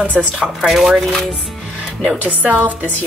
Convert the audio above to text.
One says top priorities. Note to self, this year.